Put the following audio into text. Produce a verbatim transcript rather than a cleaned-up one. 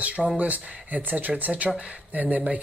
Strongest, et cetera, et cetera, and they're making